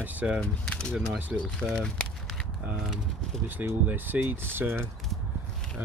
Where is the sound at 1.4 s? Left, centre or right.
Centre.